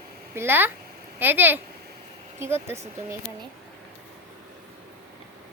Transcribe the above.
বিল্লা, এই যে কি করতেছো তুমি এখানে?